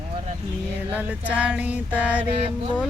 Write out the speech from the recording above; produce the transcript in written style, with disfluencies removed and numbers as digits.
લલચાણી તારી બોલ.